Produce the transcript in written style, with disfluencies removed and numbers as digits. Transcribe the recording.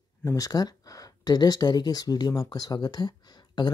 नमस्कार, traders diary के इस वीडियो में आपका स्वागत है। अगर